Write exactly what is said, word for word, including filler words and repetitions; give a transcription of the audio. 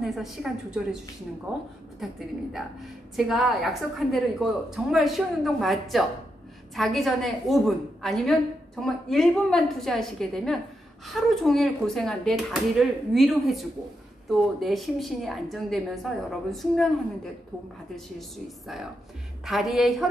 에서 시간 조절해 주시는 거 부탁드립니다. 제가 약속한 대로 이거 정말 쉬운 운동 맞죠? 자기 전에 오 분 아니면 정말 일 분만 투자하시게 되면 하루 종일 고생한 내 다리를 위로해주고 또 내 심신이 안정되면서 여러분 숙면하는 데 도움 받으실 수 있어요. 다리의 혈